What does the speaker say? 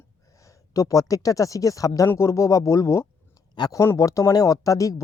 তো প্রত্যেকটা চাষিকে সাবধান করব বা বলবো, এখন বর্তমানে অত্যাধিক।